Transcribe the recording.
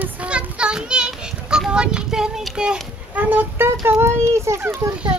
外にここに。乗ってみて。あ、乗った。かわいい写真撮りたい。